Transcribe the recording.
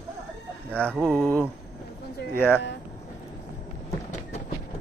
Yahoo! Yeah.